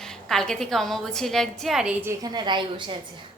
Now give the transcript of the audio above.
কালকে থেকে অমাবস্যা লাগছে। আর এই যে এখানে রাই বসে আছে।